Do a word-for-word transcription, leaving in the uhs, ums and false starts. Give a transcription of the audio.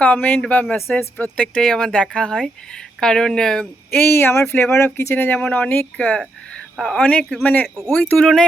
Comment বা message প্রত্যেকটাই আমার দেখা হয়, কারণ এই আমার ফ্লেভার অফ কিচেনে যেমন অনেক অনেক মানে ওই তুলনায়।